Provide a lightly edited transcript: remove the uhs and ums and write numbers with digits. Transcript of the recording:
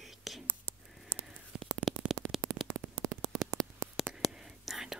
Nerede?